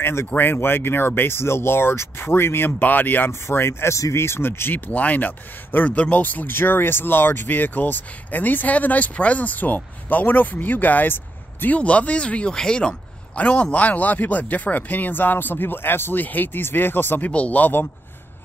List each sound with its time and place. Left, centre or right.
0.0 s speech: left
0.4 s speech: left
3.3 s a man's voice: left
17.3 s a man's voice: left